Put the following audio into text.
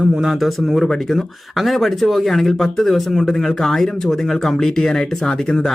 മൂന്നാമത്തെ ദിവസം 100 പഠിക്കുന്നു. അങ്ങനെ പഠിച്ചു പോവുകയാണെങ്കിൽ 10 ദിവസം കൊണ്ട് നിങ്ങൾക്ക് 1000 ചോദ്യങ്ങൾ കംപ്ലീറ്റ് ചെയ്യാനായിട്ട് സാധിക്കുന്നതാണ്.